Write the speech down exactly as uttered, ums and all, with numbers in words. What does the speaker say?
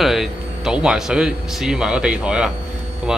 嚟倒埋水試埋個地台啊！咁啊。